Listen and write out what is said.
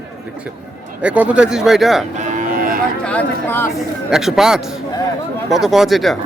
দেখছেন। এ কত চাইছিস ভাই এটা? 105। কত কছে এটা?